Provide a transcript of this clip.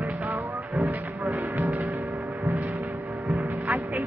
I say.